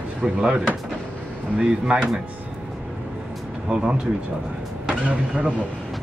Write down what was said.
Spring-loaded. And these magnets to hold on to each other. Isn't that incredible?